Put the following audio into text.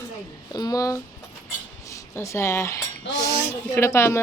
मग असं आहे. इकडं पहा.